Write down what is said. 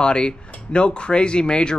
Body, no crazy major